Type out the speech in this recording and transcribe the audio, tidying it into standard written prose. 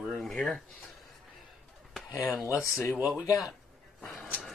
Room here, and let's see what we got.